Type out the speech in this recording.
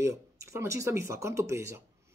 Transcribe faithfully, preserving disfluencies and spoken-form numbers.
Io. Il farmacista mi fa: quanto pesa?